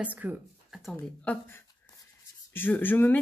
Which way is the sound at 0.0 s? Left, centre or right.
Centre.